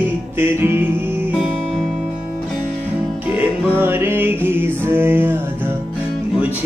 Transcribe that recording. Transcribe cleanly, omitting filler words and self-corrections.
तेरी के मारेगी ज्यादा मुझे।